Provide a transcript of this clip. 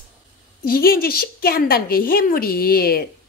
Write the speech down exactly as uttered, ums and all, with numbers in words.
이게 이제 쉽게 한다는 게 해물이.